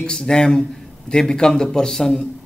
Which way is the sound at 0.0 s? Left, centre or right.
Centre.